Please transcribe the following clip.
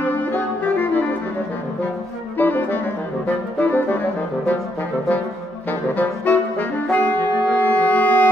(no speech)